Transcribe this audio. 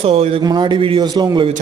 So இதுக்கு முன்னாடி வீடியோஸில் உங்களுக்கு.